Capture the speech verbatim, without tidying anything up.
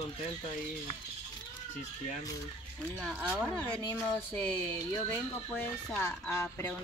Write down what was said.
Contenta ahí, chispeando. No, ahora venimos, eh, yo vengo pues a, a preguntar.